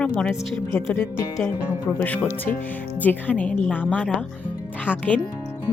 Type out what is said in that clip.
মনেস্ট্রির ভেতরের দিকটায় অনুপ্রবেশ করছি, যেখানে লামারা থাকেন।